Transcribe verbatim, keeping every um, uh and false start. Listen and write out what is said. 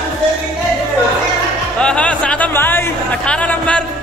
हाँ हाँ सादम भाई अठारह नंबर।